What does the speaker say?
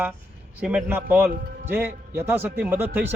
સિમેન્ટના pole જે યથાશક્તિ મદદ થઈ.